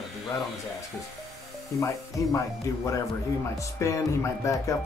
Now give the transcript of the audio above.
Be right on his ass because he might do whatever. He might spin. He might back up.